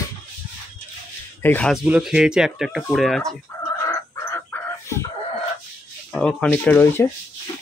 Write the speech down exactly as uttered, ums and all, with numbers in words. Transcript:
এই ঘাসগুলো খেয়েছে, একটা একটা পড়ে আছে, আরও খানিকটা রয়েছে।